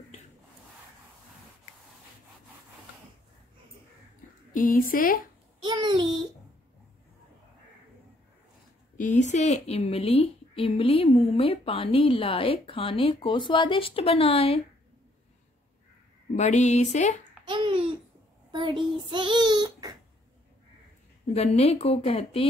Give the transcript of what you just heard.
ई से इमली। ई से इमली, इमली मुंह में पानी लाए, खाने को स्वादिष्ट बनाए। बड़ी ई से इमली। बड़ी से ईख। गन्ने को कहते।